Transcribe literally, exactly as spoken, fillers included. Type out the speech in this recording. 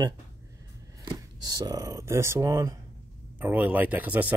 So this one, I really like that because that's